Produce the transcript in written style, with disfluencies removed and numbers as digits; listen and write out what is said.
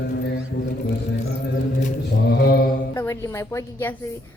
વડલીમાં પહોંચી ગયા છે.